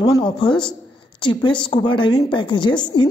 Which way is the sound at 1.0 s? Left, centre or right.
Centre.